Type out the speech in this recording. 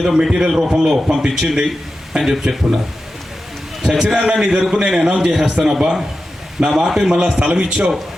ఏదో మెటీరియల్ రూపంలో కొంత ఇచ్చింది అని చెప్పున్నారు. సత్యనారాయణ నీ తరపు నేను అనౌన్స్ చేసేస్తానబ్బా, నా మాట మళ్ళా స్థలం ఇచ్చావు.